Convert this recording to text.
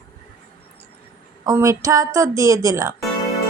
ও মিଠା আতর দিয়ে দিলাম।